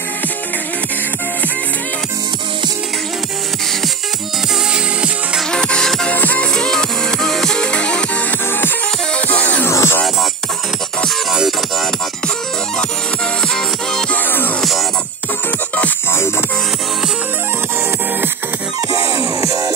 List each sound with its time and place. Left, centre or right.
4.7 s music: centre
5.5 s music: centre
6.1 s music: left
6.5 s music: centre
9.1 s music: left
9.7 s music: left
14.1 s music: left
16.1 s music: left
18.9 s music: right